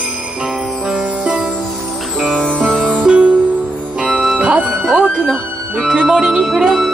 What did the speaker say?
数多くのぬくもりに触れ。